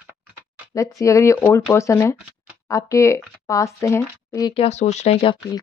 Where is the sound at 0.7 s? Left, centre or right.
Left.